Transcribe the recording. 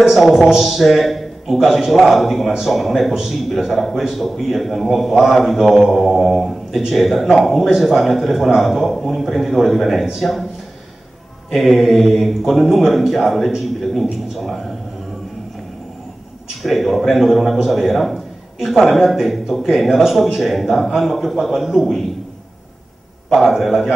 Pensavo fosse un caso isolato, dico ma insomma non è possibile, sarà questo qui, è molto avido, eccetera. No, un mese fa mi ha telefonato un imprenditore di Venezia e con il numero in chiaro, leggibile, quindi insomma ci credo, lo prendo per una cosa vera, il quale mi ha detto che nella sua vicenda hanno appioppato a lui, padre, la